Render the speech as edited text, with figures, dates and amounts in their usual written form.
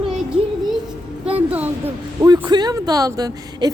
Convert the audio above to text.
Buraya girdik, ben daldım. Uykuya mı daldın?